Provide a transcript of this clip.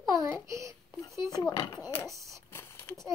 This is what this.